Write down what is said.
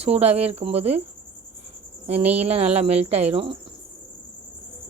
சூடாகவே இருக்கும்போது நெய்யெல்லாம் நல்லா மெல்ட் ஆயிரும்.